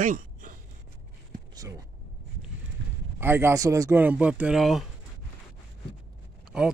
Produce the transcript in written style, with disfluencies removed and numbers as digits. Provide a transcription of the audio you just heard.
Paint. So, all right, guys, so let's go ahead and buff that off. All